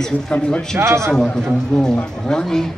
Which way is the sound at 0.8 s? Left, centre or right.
Right.